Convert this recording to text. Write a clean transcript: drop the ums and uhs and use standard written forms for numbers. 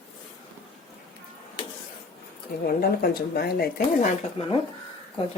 ఈ ఉండలు కొంచెం బాయిల్ అయితే దాంట్లోకి మనం కొంచెం.